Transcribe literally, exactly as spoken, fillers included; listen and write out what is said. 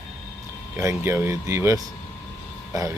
કારણ કે હવે દિવસ.